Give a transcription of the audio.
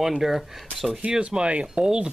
Wonder. So here's my old